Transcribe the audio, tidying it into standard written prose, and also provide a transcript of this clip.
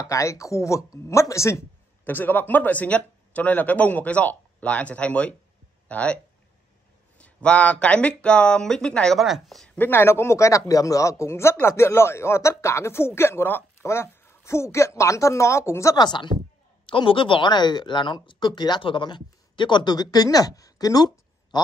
Cái khu vực mất vệ sinh, thực sự các bác mất vệ sinh nhất, cho nên là cái bông và cái giọ là em sẽ thay mới. Đấy. Và cái mic này các bác này, mic này nó có một cái đặc điểm nữa cũng rất là tiện lợi, tất cả cái phụ kiện của nó các bác nhé, phụ kiện bản thân nó cũng rất là sẵn. Có một cái vỏ này là nó cực kỳ đắt thôi các bác nhé. Chứ còn từ cái kính này, cái nút.